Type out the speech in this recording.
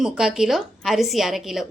3/4 kilo, அரிசி 1/2 kilo.